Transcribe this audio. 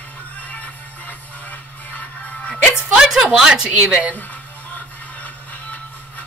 It's fun to watch, even.